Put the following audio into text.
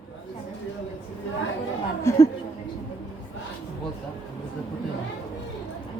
বলতাম।